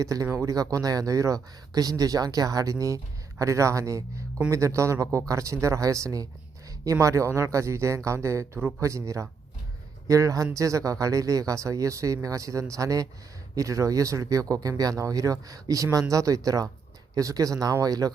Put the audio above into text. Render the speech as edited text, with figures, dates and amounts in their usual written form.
들리면 우리가 권하여 너희로 근심되지 않게 하리라 하니 국민들은 돈을 받고 가르친 대로 하였으니 이 말이 오늘까지 유대인 가운데 두루 퍼지니라. 11 제자가 갈릴리에 가서 예수의 명하시던 산에 이르러 예수를 뵈었고 경배하나 오히려 의심한 자도 있더라. 예수께서 나와 일러.